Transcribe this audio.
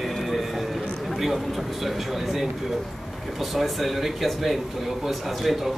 Prima appunto il questore faceva l'esempio che possono essere le orecchie a sventole o a sventola.